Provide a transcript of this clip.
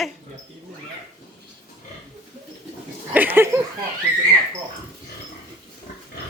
เหยียบตีนมึงแล้ว คอกคุณจะงอดคอก